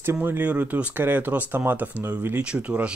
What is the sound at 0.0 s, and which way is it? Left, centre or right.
Speech, right.